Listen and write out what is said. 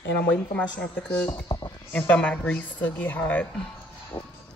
And I'm waiting for my shrimp to cook and for my grease to get hot.